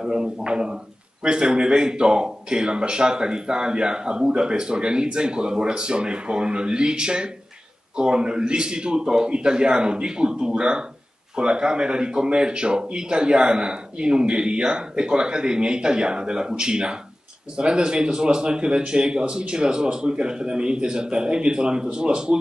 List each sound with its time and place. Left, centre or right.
0.0 s a man's voice: right